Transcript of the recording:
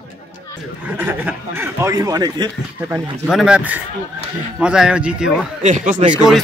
अघि भनेको थिएँ। धन्यवाद, मजा आयो, जित्यो हो। ए, कस्तो लाग्यो?